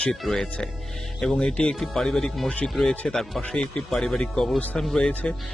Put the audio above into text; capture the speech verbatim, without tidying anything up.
মসজিদ রয়েছে এবং এটি একটি পারিবারিক মসজিদ রয়েছে, তার পাশে একটি পারিবারিক কবরস্থান রয়েছে।